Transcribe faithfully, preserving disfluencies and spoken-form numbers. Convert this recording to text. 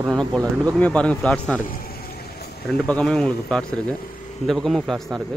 போகலாம். ரெண்டு பக்கமே பாருங்கள் ஃப்ளாட்ஸ் தான் இருக்குது. ரெண்டு பக்கமே உங்களுக்கு ஃப்ளாட்ஸ் இருக்குது. இந்த பக்கமும் ஃப்ளாட்ஸ் தான் இருக்குது.